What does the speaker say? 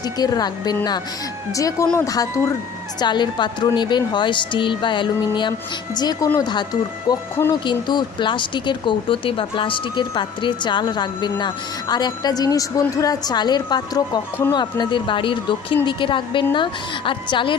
প্লাস্টিকের রাখবেন না। যে কোনো ধাতুর চালের পাত্র নেবেন, হয় স্টিল বা অ্যালুমিনিয়াম, যে কোনো ধাতুর। কখনো কিন্তু প্লাস্টিকের কৌটোতে বা প্লাস্টিকের পাত্রে চাল রাখবেন না। আর একটা জিনিস বন্ধুরা, চালের পাত্র কখনো আপনাদের বাড়ির দক্ষিণ দিকে রাখবেন না। আর চালের